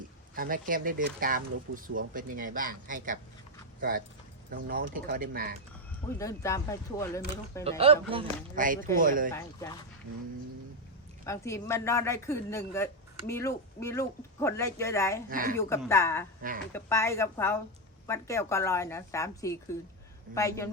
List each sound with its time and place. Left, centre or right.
0.3 s speech: right
6.1 s a woman's voice: centre
7.6 s speech: centre
9.3 s a woman's voice: centre
11.3 s a woman's voice: centre
15.3 s speech: right
15.5 s a woman's voice: centre